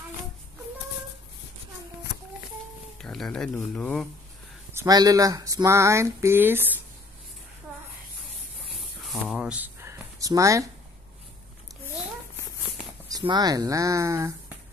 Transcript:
Kalau lah dulu. Smile dulu lah. Smile, peace. Horse. Smile. Smile lah.